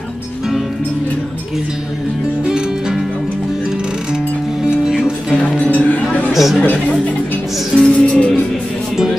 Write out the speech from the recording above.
Love me again. You feel.